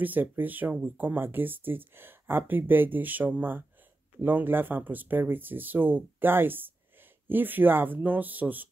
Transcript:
Separation will come against it. Happy birthday, Chioma. Long life and prosperity. So guys, if you have not subscribed,